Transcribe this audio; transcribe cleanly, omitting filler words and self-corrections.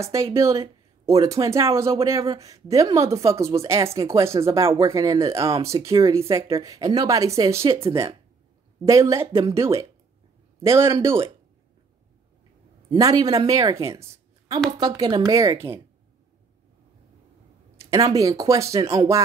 State Building or the Twin Towers or whatever, them motherfuckers was asking questions about working in the security sector, and nobody said shit to them. They let them do it. They let them do it. Not even Americans. I'm a fucking American. And I'm being questioned on why